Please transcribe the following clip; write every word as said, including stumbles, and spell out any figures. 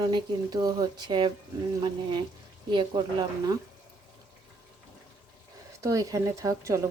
কিন্তু হচ্ছে মানে ইয়ে করলাম না। তো এখানে থাক, চলো।